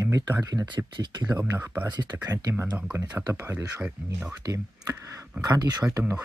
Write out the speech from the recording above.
Emitter hat 470 Kiloohm nach Basis, da könnte man noch einen Kondensatorparallel schalten, je nachdem. Man kann die Schaltung noch